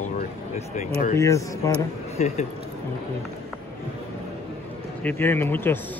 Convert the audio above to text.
Over this thing hurts. La tuya es para. Okay. Aquí tienen de muchas.